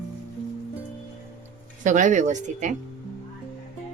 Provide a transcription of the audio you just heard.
सगळं व्यवस्थित आहे.